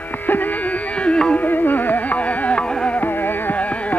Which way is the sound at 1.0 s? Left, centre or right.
Left.